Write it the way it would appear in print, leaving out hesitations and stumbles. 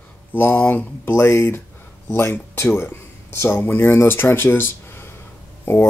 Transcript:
Long blade length to it. So when you're in those trenches or